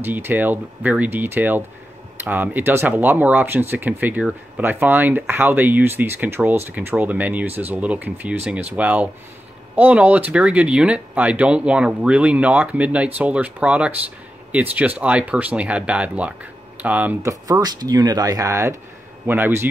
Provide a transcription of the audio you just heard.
Detailed, very detailed. It does have a lot more options to configure, but I find how they use these controls to control the menus is a little confusing as well. All in all, it's a very good unit. I don't want to really knock MidNite Solar's products. It's just I personally had bad luck. The first unit I had when I was